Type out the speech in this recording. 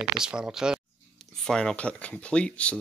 Make this final cut. Final cut complete. So